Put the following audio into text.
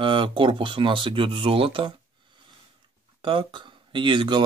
Корпус у нас идет золото. Так, есть голова.